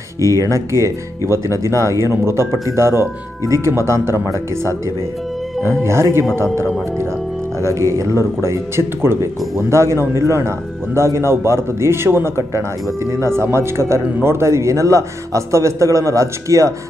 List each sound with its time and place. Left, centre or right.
0.5 s speech: right